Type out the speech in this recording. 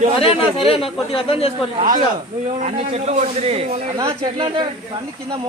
సరే అన్న, సరే అన్న, కొద్దిగా అర్థం చేసుకోవాలి కొద్దిగా. అన్ని చెట్లు కొడుతుంది. అన్న, చెట్లు అంటే అన్ని కింద.